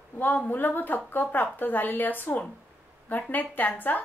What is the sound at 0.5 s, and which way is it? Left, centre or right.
A woman's voice, left.